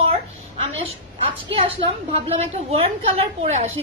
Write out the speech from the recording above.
আমি আজকে আসলাম, ভাবলাম একটা ওয়ার্ম কালার পরে আসি।